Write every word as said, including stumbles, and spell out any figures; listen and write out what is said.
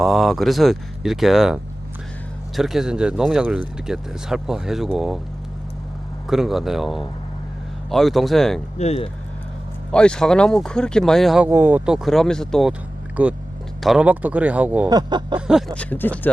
아, 그래서 이렇게 저렇게 해서 이제 농약을 이렇게 살포해주고 그런 것 같네요. 아유, 동생. 예, 예. 아이, 사과나무 그렇게 많이 하고 또 그러면서 또 그 단호박도 그래 하고 진짜.